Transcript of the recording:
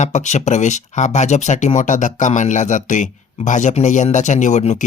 पक्षप्रवेश हा भाजपसाठी मोठा धक्का मानला जातोय. भाजपने यंदाच्या निवडणुकीत.